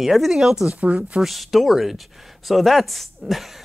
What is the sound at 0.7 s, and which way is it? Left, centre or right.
Speech, right.